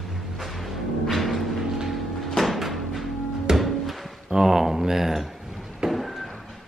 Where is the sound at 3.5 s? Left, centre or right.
Centre.